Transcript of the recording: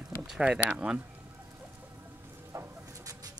We'll try that one.